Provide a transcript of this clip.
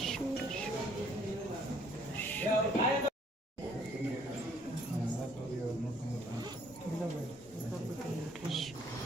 Rush.